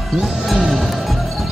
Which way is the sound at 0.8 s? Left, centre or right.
Centre.